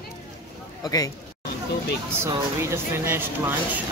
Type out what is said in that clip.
Okay. Tubig. So we just finished lunch.